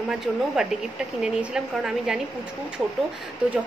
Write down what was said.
আমার জন্য বার্থডে গিফটটা কিনে নিয়েছিলাম, কারণ আমি জানি পুচকু ছোটো, তো যখন